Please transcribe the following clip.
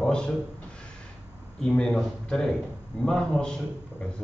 8, y menos 3 más 8, porque